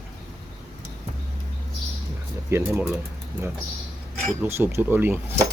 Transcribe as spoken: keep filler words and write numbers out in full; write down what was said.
เดี๋ยวเปลี่ยนให้หมดเลยนะครับ ชุดลูกสูบชุดโอลิง